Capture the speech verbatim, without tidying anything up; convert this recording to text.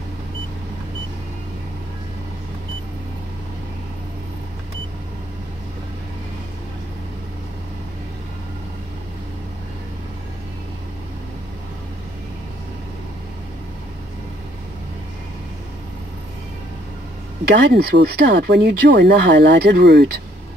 Guidance will start when you join the highlighted route.